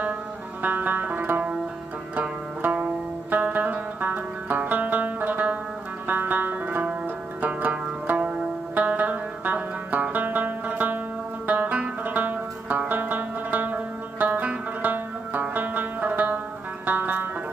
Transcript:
(no speech)